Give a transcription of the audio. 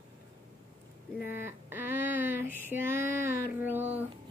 La asyara.